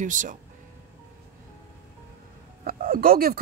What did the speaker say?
Do so. Go give.